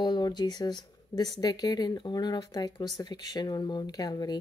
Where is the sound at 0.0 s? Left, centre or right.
Left.